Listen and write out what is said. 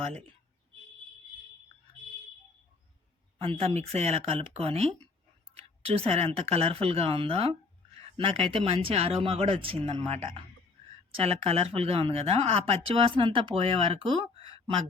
అంతా మిక్స్ అయ్యేలా కలుపుకొని చూసారా ఎంత కలర్ఫుల్గా ఉందో. నాకైతే మంచి అరోమా కూడా వచ్చిందనమాట. చాలా కలర్ఫుల్గా ఉంది కదా. ఆ పచ్చి వాసన అంతా పోయే వరకు.